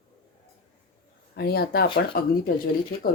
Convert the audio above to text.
आणि आता आपण अग्नी प्रज्वलित हे करू.